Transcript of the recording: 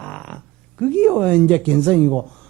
그게 이제 견성이고.